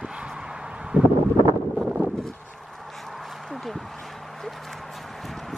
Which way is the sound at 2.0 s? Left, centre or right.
Right.